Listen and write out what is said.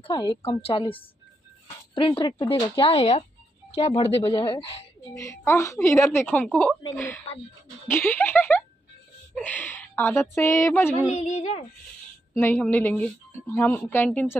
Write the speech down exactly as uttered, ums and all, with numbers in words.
लिखा है एक कम चालीस, प्रिंट रेट पे देगा। क्या है यार, क्या भर दे बजा है। हाँ, इधर देखो हमको। आदत से मजबूर। ले लिए जाए। नहीं, हम नहीं लेंगे, हम कैंटीन से।